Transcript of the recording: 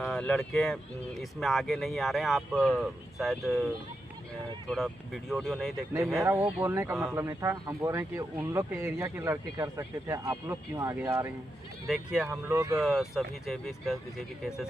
लड़के इसमें आगे नहीं आ रहे हैं। आप शायद थोड़ा वीडियो वीडियो नहीं देखते हैं। नहीं, मेरा वो बोलने का मतलब नहीं था। हम बोल रहे हैं कि उन लोग के एरिया के लड़के कर सकते थे, आप लोग क्यों आगे आ रहे हैं? देखिए, हम लोग सभी JBKSS।